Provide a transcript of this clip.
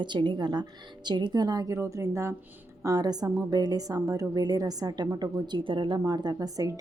ಚಳಿಗಾಲ ಆಗಿರೋದ್ರಿಂದ ರಸಮು, ಬೇಳೆ ಸಾಂಬಾರು, ಬೇಳೆ ರಸ, ಟೊಮೆಟೊ ಗೊಜ್ಜು ಈ ಥರ ಎಲ್ಲ ಮಾಡಿದಾಗ ಸೈಡ್.